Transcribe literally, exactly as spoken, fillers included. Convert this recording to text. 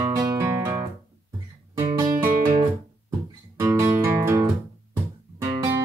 (no speech)